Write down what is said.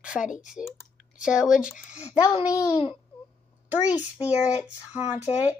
Freddy suit. So, which, that would mean 3 spirits haunt it.